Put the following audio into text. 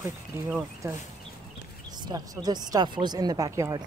Quick video of the stuff. So this stuff was in the backyard.